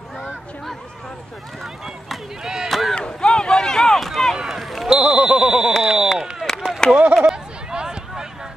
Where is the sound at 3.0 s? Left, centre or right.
Centre.